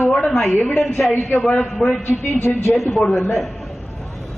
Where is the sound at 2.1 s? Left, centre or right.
Centre.